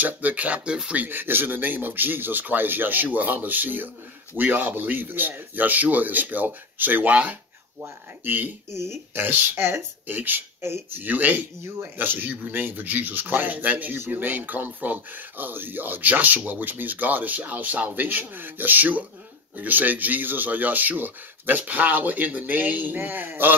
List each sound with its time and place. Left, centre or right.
0.0 s speech: right
0.9 s speech: right
8.7 s speech: right
10.1 s speech: right